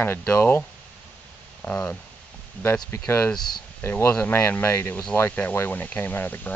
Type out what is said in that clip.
Kind of dull. That's because it wasn't man-made. It was like that way when it came out of the ground.